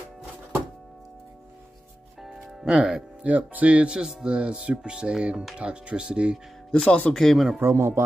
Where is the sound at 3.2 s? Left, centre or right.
Right.